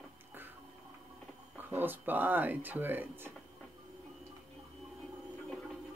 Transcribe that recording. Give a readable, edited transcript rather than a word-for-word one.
Close by to it.